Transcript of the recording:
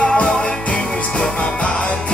I wanna do is put my mind.